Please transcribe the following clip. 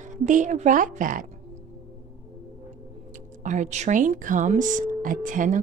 they arrive at? Our train comes at 10.